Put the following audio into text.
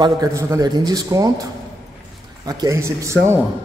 Paga o cartão Santander, tem desconto. Aqui é a recepção, ó.